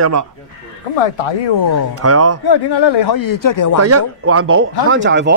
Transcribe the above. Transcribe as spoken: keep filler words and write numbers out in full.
音啦。咁咪抵喎。係啊。因為點解咧？你可以即係其實第一環保環保慳柴火。